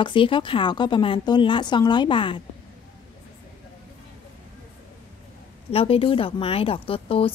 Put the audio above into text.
อกสีขาวๆก็ประมาณต้นละ200 บาท เราไปดูดอกไม้ดอกโตๆ